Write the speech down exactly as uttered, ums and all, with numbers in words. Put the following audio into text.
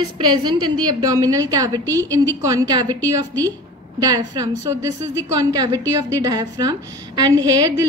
Is present in the abdominal cavity in the concavity of the diaphragm. So this is the concavity of the diaphragm, and here the